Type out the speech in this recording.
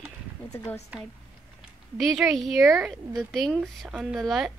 It's a ghost type. These right here, the things on the left.